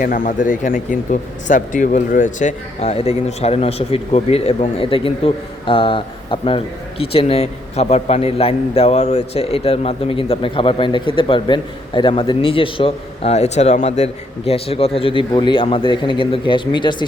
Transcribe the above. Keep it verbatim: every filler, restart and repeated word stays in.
আমাদের এখানে কিন্তু সাব টিউবওয়েল রয়েছে, এটা কিন্তু সাড়ে নয়শো ফিট গভীর এবং এটা কিন্তু আপনার কিচেনে খাবার পানির লাইন দেওয়া রয়েছে। এটার মাধ্যমে কিন্তু আপনি খাবার পানিটা খেতে পারবেন। এটা আমাদের নিজস্ব। এছাড়াও আমাদের গ্যাসের কথা যদি বলি, আমাদের এখানে কিন্তু গ্যাস মিটার।